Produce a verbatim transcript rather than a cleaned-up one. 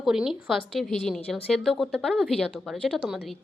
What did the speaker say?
করিনি, ফার্স্টে ভিজিয়ে নিয়েছিলাম। সেদ্ধ করতে পারো বা ভিজাতে পারো, যেটা তোমাদের ইচ্ছা।